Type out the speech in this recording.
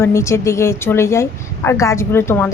নিচের দিকে চলে যাই আর গাছগুলো তোমাদের।